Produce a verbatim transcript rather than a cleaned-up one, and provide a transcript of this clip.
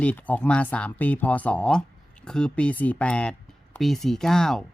ลิตออกมา สาม ปีพศ คือปี สี่แปด ปี สี่เก้า